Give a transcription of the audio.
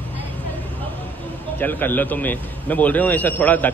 चल कर लो तुम, मैं बोल रहा हूँ ऐसा थोड़ा।